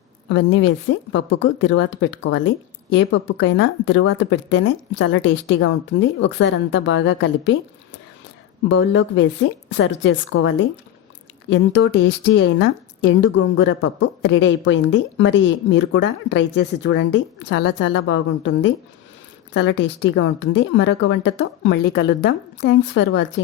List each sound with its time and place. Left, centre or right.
0.3 s a woman's voice: left
3.2 s a woman's voice: left
8.7 s a woman's voice: left